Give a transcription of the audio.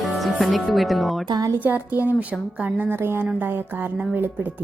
So you connect to it a lot. താലി ചാർത്തിയ നിമിഷം കണ്ണ് നിറയാനുണ്ടായ കാരണം വെളിപ്പെടുത്തി.